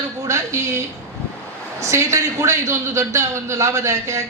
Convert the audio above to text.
ಕೂಡ ಈ ಸ್ನೇಹಿತರಿಗೆ ಕೂಡ ಇದೊಂದು ದೊಡ್ಡ ಒಂದು ಲಾಭದಾಯಕ.